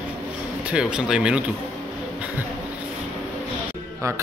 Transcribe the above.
Ty, už jsem tady minutu. Tak.